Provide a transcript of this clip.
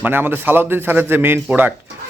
মানে আমাদের সালাউদ্দিন স্যারের যে মেইন প্রোডাক্ট।